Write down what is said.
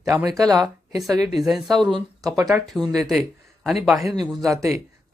त्यामुळे कला हे सगळे डिझाईन सावरून कपाटात ठेवून देते आणि बाहेर निघून जाते.